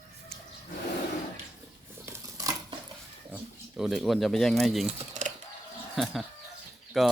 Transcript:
ดูเด็กอ้วนจะไปแย่งแม่หญิง ก็